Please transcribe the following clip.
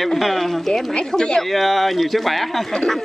Chị mãi không Chúc chị nhiều sức khỏe.